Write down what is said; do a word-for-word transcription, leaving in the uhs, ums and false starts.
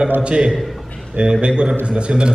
Noche eh, vengo en representación de